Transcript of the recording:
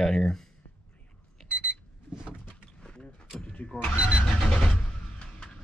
Out here. Put the two corners.